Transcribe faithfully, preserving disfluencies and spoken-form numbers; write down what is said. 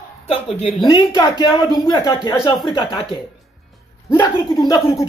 Kanko jeri la. Ni k'a kɛ Amadu Doumbouya k'a kɛ Asia Afrika k'a kɛ. Ndakurukutu ndakurukutu.